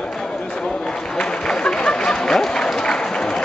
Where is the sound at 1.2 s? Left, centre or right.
Left.